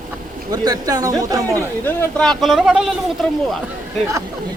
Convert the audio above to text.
ഒരു തെറ്റാണോ മൂത്രം പോണേ? ഇത് ഡ്രാക്കുലർ പടമല്ലല്ലോ മൂത്രം പോവാ.